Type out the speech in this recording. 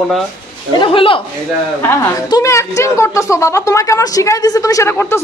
এটা হলো? তুমি অ্যাক্টিং করতেছো বাবা, তোমাকে আমার শিখাই দিছে, তুমি সেটা করতেছো।